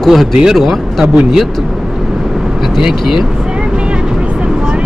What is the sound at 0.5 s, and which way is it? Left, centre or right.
Speech, centre.